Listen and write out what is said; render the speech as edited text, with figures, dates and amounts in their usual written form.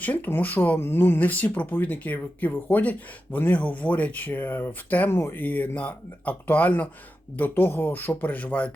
Тому що, ну, не всі проповідники, які виходять, вони говорять в тему і актуально до того, що переживають.